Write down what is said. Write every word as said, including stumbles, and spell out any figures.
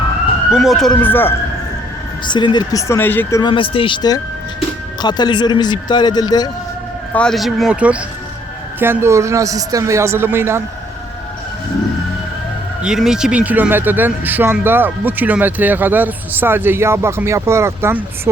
Bu motorumuzda silindir, piston, enjektör memesi değişti. Katalizörümüz iptal edildi. Harici bu motor kendi orijinal sistem ve yazılımıyla yirmi iki bin kilometreden şu anda bu kilometreye kadar sadece yağ bakımı yapılaraktan.